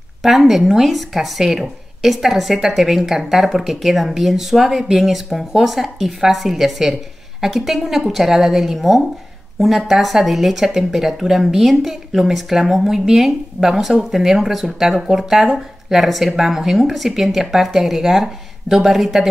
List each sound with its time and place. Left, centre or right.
0.2 s speech: centre